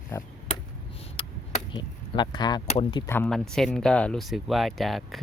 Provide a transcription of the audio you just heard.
ครับ ราคาคนที่ทำมันเส้นก็รู้สึกว่าจะ